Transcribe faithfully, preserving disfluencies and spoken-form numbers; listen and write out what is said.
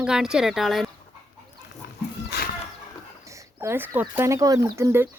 കാണിച്ചു തരാം ആളെ. ഗൈസ്, കൊത്താനൊക്കെ വന്നിട്ടുണ്ട്.